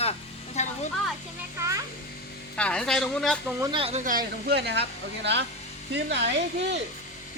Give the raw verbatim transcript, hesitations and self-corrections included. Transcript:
ท่านชายตรงนู้น อ้อใช่ไหมคะ อ่าท่านชายตรงนู้นนะครับตรงนู้นนะท่านชายตรงเพื่อนนะครับโอเคนะ ทีมไหนที่